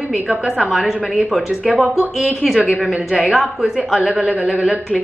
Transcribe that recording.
Makeup का सामान है जो मैंने ये परचेस किया वो आपको एक ही जगह पे मिल जाएगा, आपको इसे अलग अलग अलग अलग क्लिक।